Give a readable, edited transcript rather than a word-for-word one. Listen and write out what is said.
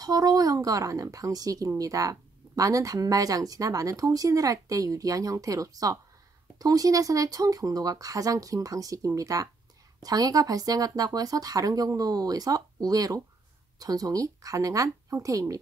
서로 연결하는 방식입니다. 많은 단말장치나 많은 통신을 할 때 유리한 형태로서 통신회선의 총 경로가 가장 긴 방식입니다. 장애가 발생한다고 해서 다른 경로에서 우회로 전송이 가능한 형태입니다.